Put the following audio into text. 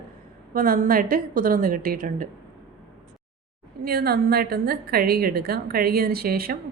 അപ്പോൾ നന്നായിട്ട് കുതിർന്ന് കിട്ടിയിട്ടുണ്ട്. ഇനി ഇത് നന്നായിട്ടൊന്ന് കഴുകിയെടുക്കാം. കഴുകിയതിന് ശേഷം